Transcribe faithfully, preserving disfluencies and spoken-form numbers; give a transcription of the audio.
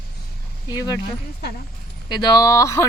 ഈ പെട്രോൾ സ്ഥലം. ഇതോ.